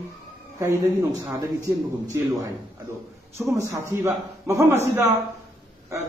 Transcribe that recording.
ꯀꯩꯗꯒꯤ ꯅꯣꯡꯁꯥꯗꯒꯤ ꯆꯦꯟꯕꯒꯨꯝ ꯆꯦꯜꯂꯨ ꯍꯥꯏ꯫ ꯑꯗꯣ ꯁꯤꯒꯨꯝꯕ ꯁꯥꯊꯤꯕ ꯃꯐꯝ ꯑꯁꯤꯗ꯫